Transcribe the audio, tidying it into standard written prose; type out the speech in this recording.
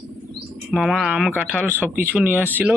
মামা আম কাঁঠাল সব কিছু নিয়ে আসছিল।